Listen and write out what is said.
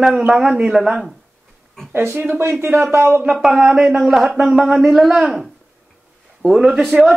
Ng mga nilalang. Eh sino ba yung tinatawag na panganay ng lahat ng mga nilalang? 1:18.